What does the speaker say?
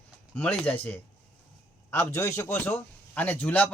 મળી જશે. આપ જોઈ શકો છો અને ઝૂલા.